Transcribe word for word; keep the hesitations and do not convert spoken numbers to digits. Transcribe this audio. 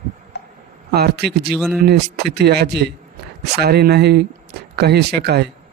આર્થિક જીવનની સ્થિતિ આજે સારી નહીં કહી શકાય.